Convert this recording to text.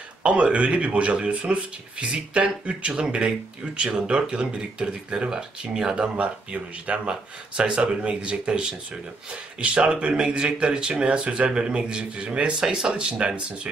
Ama öyle bir bocalıyorsunuz ki fizikten 3 yılın 4 yılın biriktirdikleri var. Kimyadan var, biyolojiden var. Sayısal bölüme gidecekler için söylüyorum. İşte ağırlık bölüme gidecekler için veya sözel bölüme gidecekler için veya sayısal için de aynısını söylüyorum.